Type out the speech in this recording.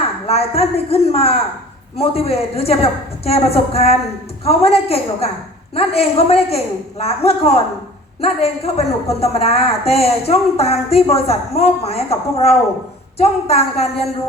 หลายท่านที่ขึ้นมา motivate หรือแชร์ประสบการณ์เขาไม่ได้เก่งหรอกค่ะนั่นเองเขาไม่ได้เก่งละเมื่อก่อนนั่นเองเขาเป็นบุคคลธรรมดา แต่ช่องทางที่บริษัทมอบหมายให้กับพวกเรา ช่องทางการเรียนรู้